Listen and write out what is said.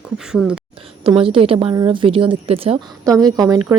খুব সুন্দর। তোমরা যদি এটা বানানোর ভিডিও দেখতে চাও তো আমাকে কমেন্ট করে।